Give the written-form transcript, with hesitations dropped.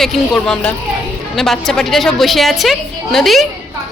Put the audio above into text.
Checking করবো আমরা। মানে বাচ্চা পাটিরা সব বসে আছে। নদী।